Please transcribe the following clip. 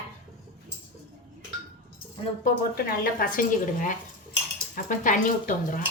அந்த உப்பை போட்டு நல்லா பசைஞ்சு விடுங்க. அப்போ தண்ணி விட்டு வந்துடும்.